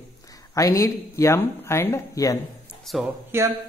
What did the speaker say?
I need M and N. So here